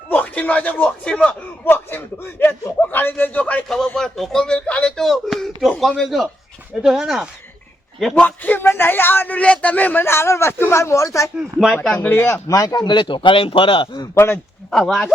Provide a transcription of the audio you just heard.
બોક્સિંગમાં છે, બોક્સિંગમાં, બોક્સિંગ. એ ધોકો કાઢી દેજો, ખાલી ખબર પડે. ધોકો મેલ ખાલી તું, ધોકો મેલજો. એ તો હે ને. બોક્સિંગ નહીં આવવાનું લે, તમે મને આલો વસ્તુ, મારે મોડું થાય. માય કાંગલી, માય કાંગલી ધોકા લઈને ફરે, પણ આ વાઘ.